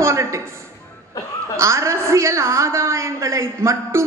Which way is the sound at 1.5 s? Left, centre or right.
Right.